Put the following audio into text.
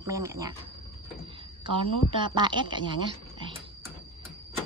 Men cả nhà. Có nút 3S cả nhà nhá. Đây.